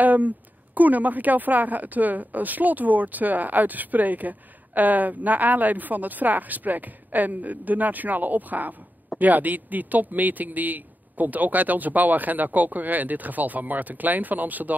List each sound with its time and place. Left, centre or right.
0.0 s a woman's voice: right